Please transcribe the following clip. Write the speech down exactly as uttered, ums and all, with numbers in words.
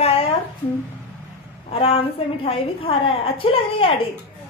है और आराम से मिठाई भी खा रहा है। अच्छी लग रही है आड़ी।